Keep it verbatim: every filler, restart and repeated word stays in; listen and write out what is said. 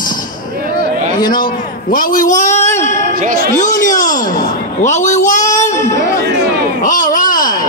You know, what we want? Justice. Union. What we want? All right.